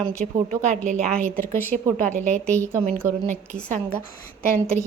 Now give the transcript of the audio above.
आमचे फोटो काढलेले आहे, तर कसे फोटो आलेले आहेत तेही कमेंट करून नक्की सांगा. त्यानंतर.